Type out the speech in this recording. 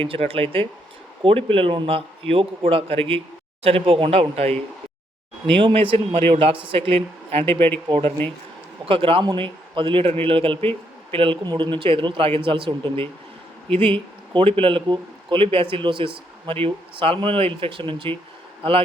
త్రాగించినట్లయితే కోడి పిల్లలు ఉన్న యోకు కూడా కరిగి చనిపోకుండా ఉంటాయి. నియోమైసిన్ మరియు డాక్సిసైక్లిన్ యాంటీబయాటిక్ పౌడర్ని 1 గ్రాముని 10 లీటర్ నీళ్ళలో కలిపి పిల్లలకు 3 నుంచి 5 రోజులు త్రాగించాల్సి ఉంటుంది. ఇది కోడి పిల్లలకు కొలిబాసిల్లోసిస్ మరియు సాల్మొనెల్లా ఇన్ఫెక్షన్ నుంచి అలాగే.